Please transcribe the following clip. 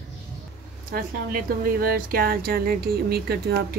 अस्सलाम वालेकुम वीवर्स, क्या हाल चाल है? ठीक, उम्मीद करती हूँ आप।